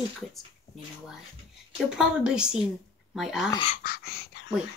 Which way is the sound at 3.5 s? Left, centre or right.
Left.